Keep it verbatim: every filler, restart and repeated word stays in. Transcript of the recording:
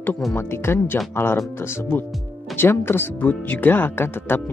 Untuk mematikan jam alarm tersebut. Jam tersebut juga akan tetap.